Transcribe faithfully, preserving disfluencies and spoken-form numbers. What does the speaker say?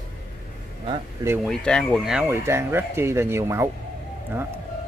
Đó, liều ngụy trang, quần áo ngụy trang rất chi là nhiều mẫu. Đó.